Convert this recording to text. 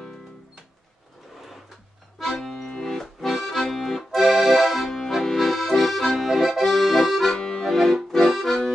(no speech)